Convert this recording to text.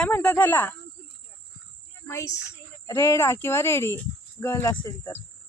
काय म्हणतात ह्याला? म्हैस. रेडा किंवा रेडी, गर्ल असेल तर.